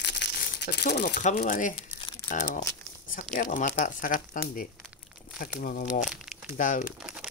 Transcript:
さあ、今日の株はね、昨夜はまた下がったんで、先物もダウ。